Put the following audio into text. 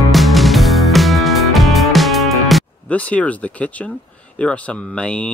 This here is the kitchen. There are some main